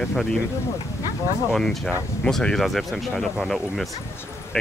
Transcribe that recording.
Verdienen. Und ja, muss ja jeder selbst entscheiden, ob man da oben jetzt.